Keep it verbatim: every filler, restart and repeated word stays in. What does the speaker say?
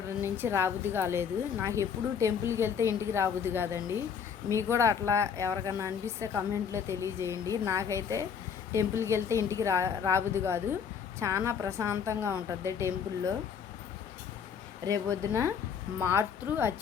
నుంచి రాబుద్ది కాలేదు. నాకు ఎప్పుడు టెంపుల్కి వెళ్తే ఇంటికి రాబుద్ది కాదండి. మీకు కూడా అట్లా ఎవరికన్నా అనిపిస్తే కమెంట్లో తెలియజేయండి. నాకైతే టెంపుల్కి వెళ్తే ఇంటికి రా రాబుద్ది కాదు. చాలా ప్రశాంతంగా ఉంటుంది టెంపుల్లో. రేపొద్దున మాతృ.